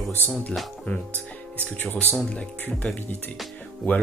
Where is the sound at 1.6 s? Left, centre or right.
Left.